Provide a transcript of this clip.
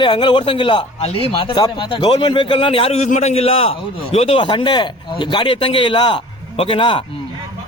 ಹಂಗೆಲ್ಲ ಓಡ್ಸಂಗಿಲ್ಲ. ಅಲ್ಲಿ ಮಾತಾಡ್ತಾರೆ. ಗೌರ್ಮೆಂಟ್ ವೆಹಿಕಲ್ ನಾನು ಯಾರು ಯೂಸ್ ಮಾಡಂಗಿಲ್ಲ. ಹೌದು. ಇವತ್ತು ಸಂಡೇ, ಗಾಡಿ ಎತ್ತಂಗೆ ಇಲ್ಲ, ಓಕೆನಾ?